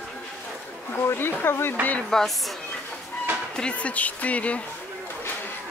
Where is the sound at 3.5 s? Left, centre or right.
Centre.